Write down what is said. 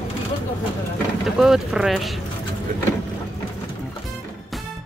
Такой вот фреш.